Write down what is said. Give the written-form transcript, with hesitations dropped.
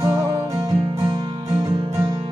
Home.